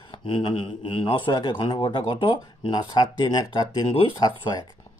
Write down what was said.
901-এর ঘনফলটা কত না 7 3 1 4 3 2 701।